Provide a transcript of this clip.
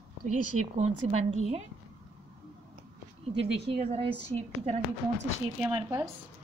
तो ये शेप कौन सी बन गई है, इधर देखिएगा ज़रा इस शेप की तरह की कौन सी शेप है हमारे पास।